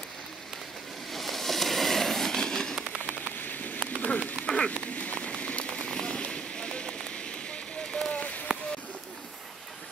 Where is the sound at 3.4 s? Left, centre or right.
Left.